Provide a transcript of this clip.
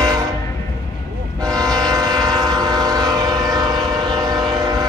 (no speech)